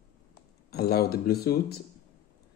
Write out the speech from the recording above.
Allow the Bluetooth.